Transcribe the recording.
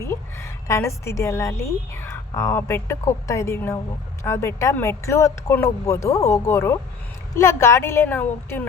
ಕಾಣಿಸ್ತಿದೆಯಲ್ಲ ಅಲ್ಲಿ, ಆ ಬೆಟ್ಟಕ್ಕೆ ಹೋಗ್ತಾ ಇದ್ದೀವಿ ನಾವು. ಆ ಬೆಟ್ಟ ಮೆಟ್ಲು ಹತ್ಕೊಂಡು ಹೋಗ್ಬೋದು ಹೋಗೋರು, ಇಲ್ಲ ಗಾಡಿಲೇ ನಾವು ಹೋಗ್ತೀವಿ.